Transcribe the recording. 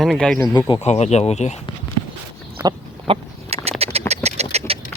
એને ગાયનો ભૂકો ખાવા જવો છે. હટ હટ.